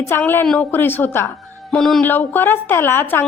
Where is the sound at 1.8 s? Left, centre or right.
Centre.